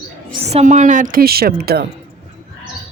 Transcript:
समानार्थी शब्द.